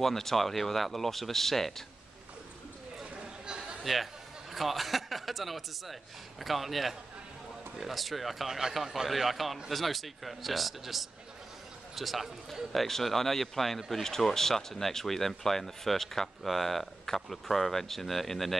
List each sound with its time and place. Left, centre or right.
0.0 s speech: centre
3.0 s a sound: centre
3.8 s a man's voice: centre
8.5 s speech: centre